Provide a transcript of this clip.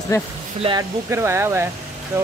उसने flat book करवाया हुआ है। तो।